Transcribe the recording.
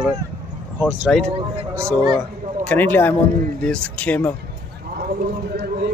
Horse ride. So currently I'm on this camel.